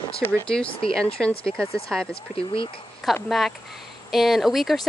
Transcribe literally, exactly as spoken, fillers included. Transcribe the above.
To reduce the entrance because this hive is pretty weak. Come back in a week or so.